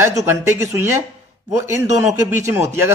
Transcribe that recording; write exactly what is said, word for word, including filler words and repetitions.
है, जो घंटे की सुई है वो इन दोनों के बीच में होती है। अगर।